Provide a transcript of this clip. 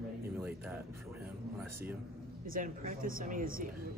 emulate that from him when I see him. Is that in practice? I mean, is he?